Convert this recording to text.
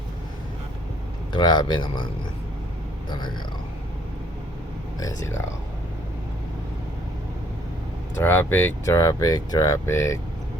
Grabe naman. Talaga, oh. Ayan sila, oh. Traffic, traffic, traffic.